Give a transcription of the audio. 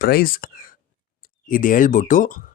Price ಇದು ಹೇಳ್ಬಿಟ್ಟು.